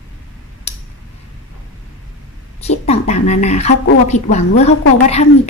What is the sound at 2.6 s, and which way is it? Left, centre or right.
A woman's voice, centre.